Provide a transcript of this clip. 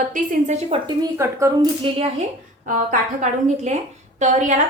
32 इंचाची पट्टी मी कट करून घेतलेली आहे, काठं काढून घेतले आहे. तर याला